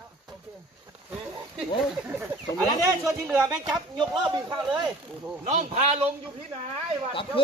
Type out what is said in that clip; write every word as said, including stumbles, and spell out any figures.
อะไรเนี่ยชวนที่เหลือแม่งจับยกล้อบีบข้าวเลย น้องพาลงอยู่ที่ไหนวะ